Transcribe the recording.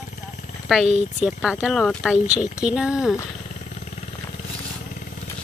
Pais txiav pas coj los tais ntses ci na.